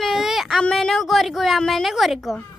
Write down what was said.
അമ്മേനെ കോരിക്കോ, അമ്മേനെ കോരിക്കോ.